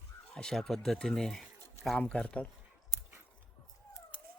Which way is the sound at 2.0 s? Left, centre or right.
Centre.